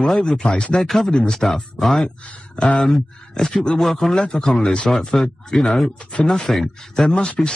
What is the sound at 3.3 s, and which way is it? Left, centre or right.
Speech, centre.